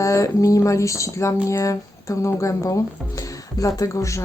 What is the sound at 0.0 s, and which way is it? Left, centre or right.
Speech, left.